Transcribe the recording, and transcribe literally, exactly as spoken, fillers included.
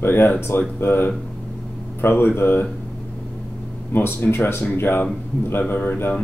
But yeah, it's like the probably the most interesting job that I've ever done.